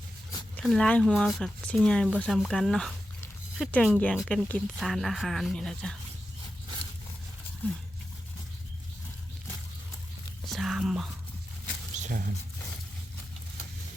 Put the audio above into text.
คันหลายหัวก็สิใหญ่บ่ส่ำกันเนาะ คือจั่งแย่งกันกินสารอาหารนี่ล่ะจ้ะ สามบ่ สาม